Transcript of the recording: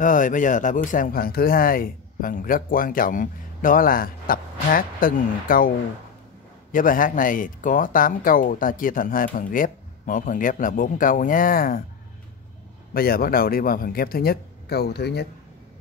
Rồi bây giờ ta bước sang phần thứ hai, phần rất quan trọng, đó là tập hát từng câu. Với bài hát này có 8 câu, ta chia thành hai phần ghép, mỗi phần ghép là 4 câu nha. Bây giờ bắt đầu đi vào phần ghép thứ nhất, câu thứ nhất.